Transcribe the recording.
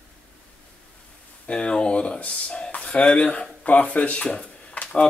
Et on redresse. Très bien, parfait.